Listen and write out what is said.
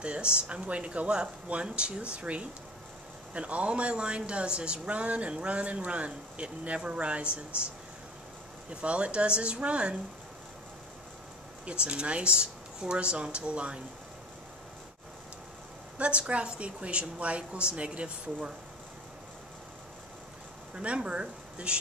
This, I'm going to go up 1, 2, 3, and all my line does is run and run and run. It never rises. If all it does is run, it's a nice horizontal line. Let's graph the equation y equals negative 4. Remember, this